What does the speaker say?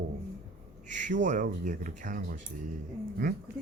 쉬워요. 그게 그렇게 하는 것이. 응? 그게.